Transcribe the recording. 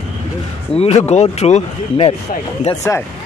We will go through map. That side.